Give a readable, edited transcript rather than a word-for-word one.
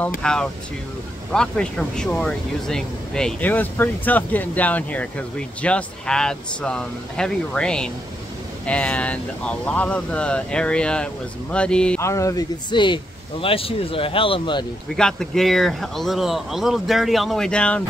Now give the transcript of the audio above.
How to rockfish from shore using bait. It was pretty tough getting down here because we just had some heavy rain and a lot of the area was muddy. I don't know if you can see, but my shoes are hella muddy. We got the gear a little dirty on the way down.